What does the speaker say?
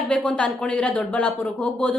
ಆಗಬೇಕು ಅಂತ ಅನ್ಕೊಂಡಿದ್ದೀರಾ, ದೊಡ್ಡಬಳ್ಳಾಪುರಕ್ಕೆ ಹೋಗ್ಬೋದು.